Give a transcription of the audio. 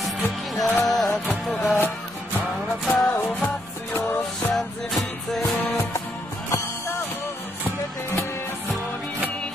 素敵なことがあなたを待つよ、シャンゼリゼ。あなたを連れて遊びに。